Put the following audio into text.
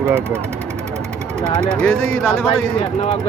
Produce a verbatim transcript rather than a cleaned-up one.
গেছে কি লালে ভালো গেছে।